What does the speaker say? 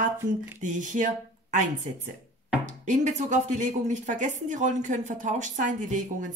Die ich hier einsetze. In Bezug auf die Legung nicht vergessen, die Rollen können vertauscht sein, die Legungen